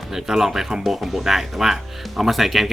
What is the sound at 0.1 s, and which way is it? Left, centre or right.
Speech, centre.